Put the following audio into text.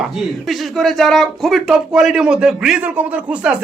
বিশেষ করে যারা খুবই টপ কোয়ালিটির মধ্যে গ্রিজেল কবুতর খুঁজতে আছে।